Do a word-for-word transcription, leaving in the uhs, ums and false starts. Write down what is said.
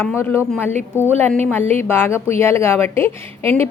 సమ్మర్లో మళ్ళీ పూలన్నీ మళ్ళీ బాగా పుయ్యాలి కాబట్టి ఎండి.